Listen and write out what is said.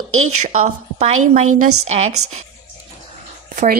H of pi minus x. For